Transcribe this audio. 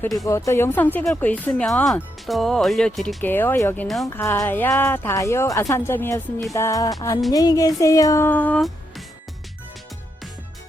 그리고 또 영상 찍을 거 있으면 또 올려드릴게요. 여기는 가야 다육 아산점이었습니다. 안녕히 계세요.